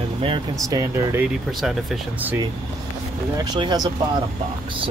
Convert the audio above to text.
American standard, 80% efficiency. It actually has a bottom box.